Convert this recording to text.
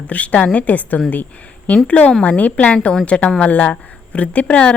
అదృష్టాన్ని తెస్తుంది. ఇంట్లో మనీ ప్లాంట్ ఉంచటం వల్ల వృత్తిపరమైన.